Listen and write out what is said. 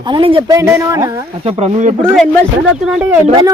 అన్న, నేను చెప్పేయండి అన్న. చెప్పరా నువ్వు. ఇప్పుడు 80 స్పీడ్ వస్తున్నా అంటే 80.